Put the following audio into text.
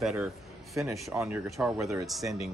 Better finish on your guitar, whether it's sanding.